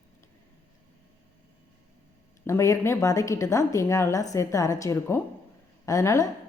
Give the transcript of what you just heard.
நம்ம ஏற்கனவே வதக்கிட்டு தான் தேங்காயெல்லாம் சேர்த்து அரைச்சிருக்கோம். அதனால்.